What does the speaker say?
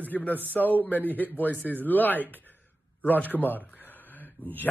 Has given us so many hit voices like Rajkumar.